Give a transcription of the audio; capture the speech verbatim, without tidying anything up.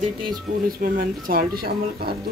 आधी tea spoon इसमें मैं साल्ट शामिल कर दूँ।